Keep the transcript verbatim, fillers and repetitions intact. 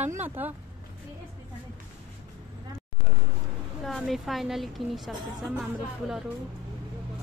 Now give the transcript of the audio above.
न त। ल हामी फाइनली किनिसकेछौँ हाम्रो फुलहरू।